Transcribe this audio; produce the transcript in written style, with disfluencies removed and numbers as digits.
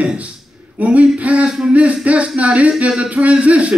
When we pass from this, that's not it. There's a transition.